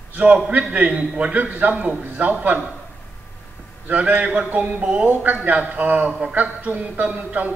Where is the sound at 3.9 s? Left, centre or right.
Right.